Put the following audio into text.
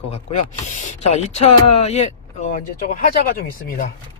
것 같고요. 자, 이 차에 이제 조금 하자가 좀 있습니다.